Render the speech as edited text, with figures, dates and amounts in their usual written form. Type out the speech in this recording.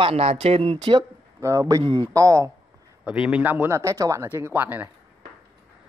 Bạn là trên chiếc bình to, bởi vì mình đang muốn là test cho bạn ở trên cái quạt này này.